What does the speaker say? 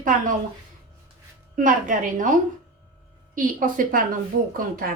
Paną margaryną i osypaną bułką tartą.